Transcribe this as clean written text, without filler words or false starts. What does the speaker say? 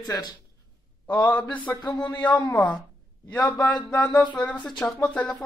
Getir. Abi sakın bunu yanma. Ya benden söylemesi çakma telefon.